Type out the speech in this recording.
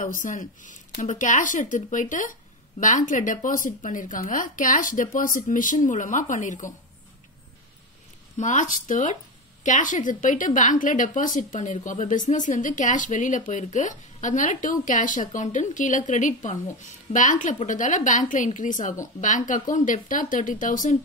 நம்ம கேஷ் எடுத்துட்டு போயிட்டு பேங்க்ல டெபாசிட் பண்ணிருக்காங்க. Cash deposit machine மூலமா பண்ணிருக்கோம். மார்ச் 3 கேஷ் எடுத்துட்டு போயிட்டு பேங்க்ல டெபாசிட் பண்ணிருக்கோம். அப்ப பிசினஸ்ல இருந்து கேஷ் வெளியில போயிருக்கு. அதனால to cash account கீழே கிரெடிட் பண்ணுவோம். பேங்க்ல போட்டதால பேங்க்ல இன்க்ரீஸ் ஆகும். Bank account debtor 30,000.